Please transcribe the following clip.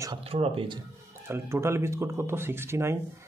ছাত্ররা পেয়েছে। তাহলে টোটাল বিস্কুট কত? 69।